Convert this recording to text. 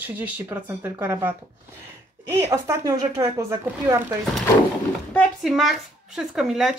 30% tylko rabatu. I ostatnią rzeczą, jaką zakupiłam, to jest Pepsi Max. Wszystko mi leci.